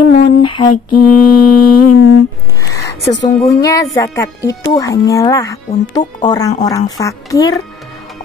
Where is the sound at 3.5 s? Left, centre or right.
Centre.